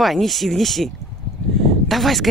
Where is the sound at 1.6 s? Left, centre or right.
Centre.